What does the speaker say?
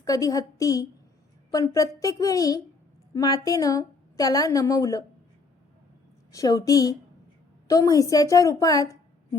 कधी हत्ती, पण प्रत्येक वेळी मातेनं त्याला नमवलं. शेवटी तो म्हैसाच्या रूपात.